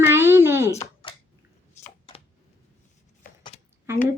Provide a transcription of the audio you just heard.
ไหมนี่ อนุ